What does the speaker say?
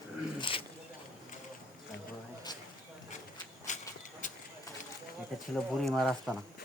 তারপরে এটা ছিল বুড়িমার আস্তানা।